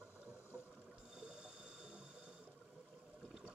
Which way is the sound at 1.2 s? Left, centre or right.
Centre.